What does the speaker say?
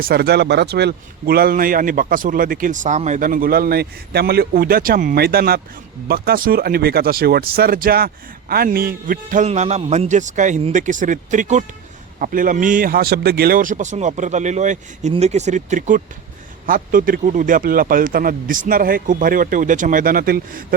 सर्जाला बराच वेळ गुलाल नाही आणि बकासूरला देखील 6 मैदान गुलाल नाही. त्यामुळे उद्याच्या मैदानात बकासूर आणि वेगाचा शेवट सर्जा आणि विठ्ठल नाना म्हणजेच काय हिंदकेसरी त्रिकूट. आपल्याला मी हा शब्द गेल्या वर्षीपासून वापरत आलेलो आहे, हिंदकेसरी त्रिकूट. हा तो त्रिकूट उद्या आपल्याला पळताना दिसणार आहे. खूप भारी वाटते उद्याच्या मैदानातील. तर.